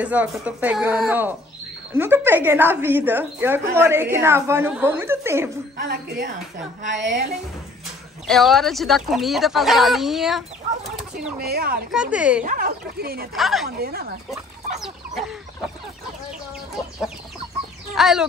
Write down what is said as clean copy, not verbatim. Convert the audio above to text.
Ó, que eu tô pegando, ó. Nunca peguei na vida. Eu que morei aqui na avó não vou muito tempo. Olha a criança, a Ellen. É hora de dar comida pras galinhas. Olha o bonitinho no meio, olha. Cadê? Olha lá os pequenininhos, tá escondendo, olha lá. Aí, Lu.